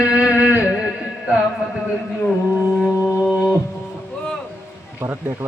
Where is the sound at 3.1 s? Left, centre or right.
Centre.